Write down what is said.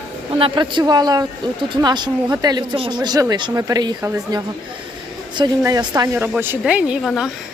Вона працювала тут в нашому готелі, в цьому ми жили, що ми переїхали з нього. Сьогодні в неї останній робочий день, і вона.